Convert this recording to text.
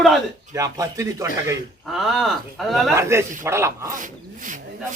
கூடாது. என் பத்தினி தொட்ட கை. அதனால பரதேசி தொடலாமா? என்ன?